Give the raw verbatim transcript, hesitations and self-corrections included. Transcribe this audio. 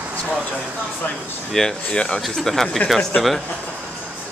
Smile, Jane, you're famous. Yeah, yeah, I'm just a happy customer.